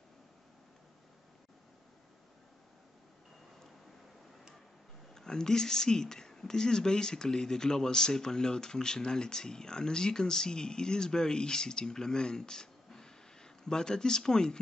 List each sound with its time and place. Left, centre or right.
5.1 s speech: centre